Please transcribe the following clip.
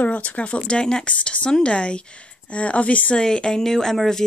Autograph update next Sunday. Obviously, a new Emma review.